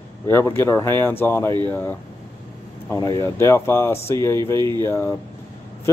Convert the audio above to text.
We were able to get our hands on a Delphi CAV.